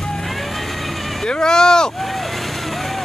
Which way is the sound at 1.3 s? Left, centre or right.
Centre.